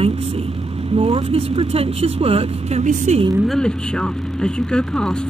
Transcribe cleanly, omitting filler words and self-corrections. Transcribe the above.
Banksy. More of his pretentious work can be seen in the lift shaft as you go past.